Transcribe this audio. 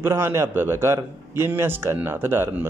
ብርሃኔ አበበ ጋር የሚያስቀና ትዳርን።